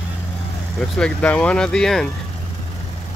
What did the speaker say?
Looks like that one at the end.